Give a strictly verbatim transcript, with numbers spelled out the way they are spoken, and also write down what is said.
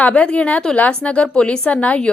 ताब्यात घेण्यात उल्हासनगर पोलिसांना.